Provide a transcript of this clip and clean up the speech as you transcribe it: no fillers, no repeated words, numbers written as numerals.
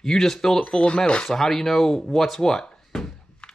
You just filled it full of metal, so how do you know what's what?